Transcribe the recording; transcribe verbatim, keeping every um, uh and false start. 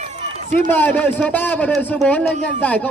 Xin mời đội số ba và đội số bốn lên nhận giải.